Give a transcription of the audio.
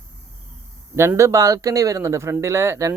രണ്ട് ബാൽക്കണി വരുന്നുണ്ട്. ഫ്രണ്ടിലെ.